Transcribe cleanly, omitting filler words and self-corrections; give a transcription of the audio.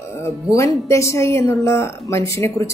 ഭുവൻ ദേശായി എന്നുള്ള മനുഷ്യനെക്കുറിച്ച്.